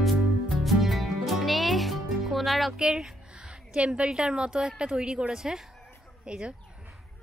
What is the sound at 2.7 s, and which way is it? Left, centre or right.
A woman's voice, centre.